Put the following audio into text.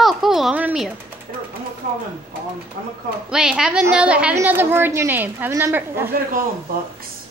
Oh, cool. I want to meet you. I'm gonna call him Bong. I'm gonna call. Wait, have another word in your name. Have a number. I was gonna call him Bucks.